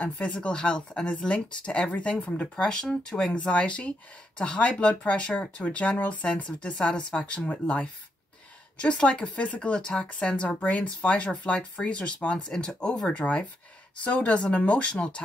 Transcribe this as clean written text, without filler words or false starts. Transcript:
and physical health and is linked to everything from depression to anxiety to high blood pressure to a general sense of dissatisfaction with life. Just like a physical attack sends our brain's fight or flight freeze response into overdrive, so does an emotional